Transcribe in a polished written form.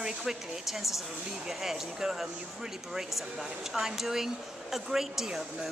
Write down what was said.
Very quickly, it tends to sort of leave your head and you go home and you really berate yourself about it, which I'm doing a great deal at the moment.